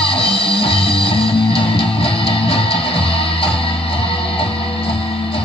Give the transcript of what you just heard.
(no speech)